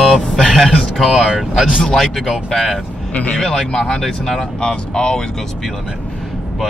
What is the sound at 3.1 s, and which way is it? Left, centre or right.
Speech, left.